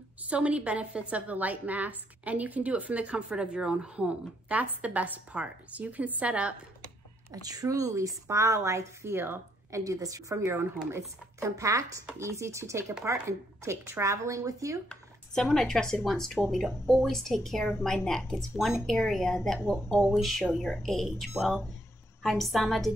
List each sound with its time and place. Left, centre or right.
0.2 s a woman's voice: centre
7.4 s a woman's voice: right
9.7 s a woman's voice: right
10.3 s a woman's voice: right
15.4 s speech: centre